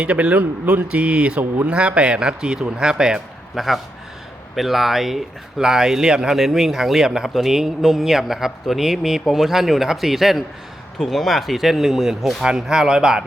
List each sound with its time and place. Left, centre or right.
0.0 s speech: right
0.9 s speech: centre